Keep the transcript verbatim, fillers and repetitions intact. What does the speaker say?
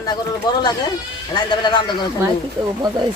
রান্না করে বড় লাগে, রান্না বেলা রান্না করে। মা কি করবো, মজা হয়েছে।